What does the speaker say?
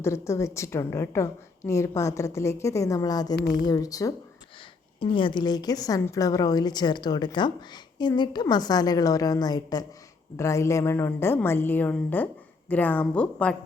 കുതിർത്ത് വെച്ചിട്ടുണ്ട് കേട്ടോ. ഇനി ഒരു പാത്രത്തിലേക്ക് ഇതേ നമ്മൾ ആദ്യം നെയ്യ് ഒഴിച്ചു. ഇനി അതിലേക്ക് സൺഫ്ലവർ ഓയിൽ ചേർത്ത് കൊടുക്കാം. എന്നിട്ട് മസാലകൾ ഓരോന്നായിട്ട്, ഡ്രൈ ലെമൺ ഉണ്ട്, മല്ലിയുണ്ട്, ഗ്രാമ്പു, പട്ട.